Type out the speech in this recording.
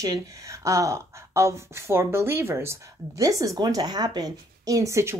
For believers. This is going to happen in situations.